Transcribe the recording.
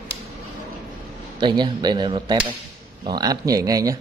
Đây nhá, đây là nó test đây. Đó, át nhảy ngay nhá.